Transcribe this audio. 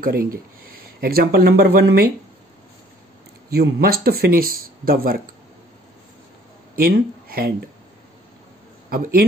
करेंगे। Example number 1 में you must finish the work in hand. अब इन